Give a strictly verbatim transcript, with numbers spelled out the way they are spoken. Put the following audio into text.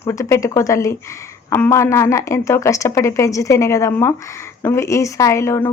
గుర్తుపెట్టుకో తల్లి, అమ్మ నాన్న ఎంతో కష్టపడి పెంచితేనే కదమ్మా నువ్వు ఈ స్థాయిలో.